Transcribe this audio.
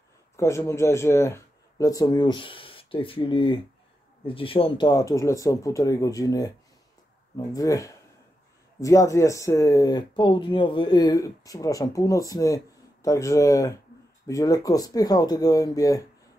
W każdym razie lecą już w tej chwili, jest 10, to już lecą półtorej godziny. No, wiatr jest południowy, przepraszam, północny, także będzie lekko spychał te gołębie.